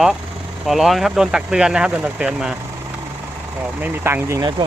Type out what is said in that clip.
ขอร้องครับโดนตักเตือนนะครับโดนตักเตือนมา ก็ไม่มีตังค์จริงนะช่วง